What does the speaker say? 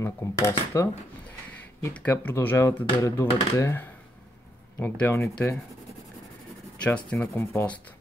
На компоста. И така продължавате да редувате отделните части на компоста.